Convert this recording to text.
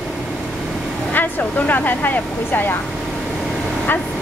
按手动状态它也不会下压，按。